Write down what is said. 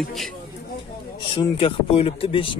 Shumka qilib qo'yilibdi 5.